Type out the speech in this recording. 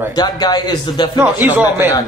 That guy is the definition of method acting.